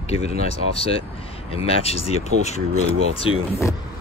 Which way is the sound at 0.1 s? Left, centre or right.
Left.